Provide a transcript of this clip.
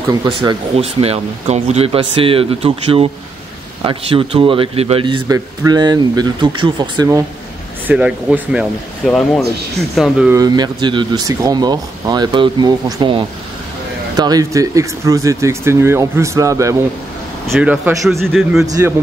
Comme quoi c'est la grosse merde. Quand vous devez passer de Tokyo à Kyoto avec les valises pleines de Tokyo forcément, c'est la grosse merde. C'est vraiment le putain de merdier de ces grands morts. Hein, y a pas d'autre mot, franchement. Hein. T'arrives, t'es explosé, t'es exténué. En plus là, bon, j'ai eu la fâcheuse idée de me dire, bon.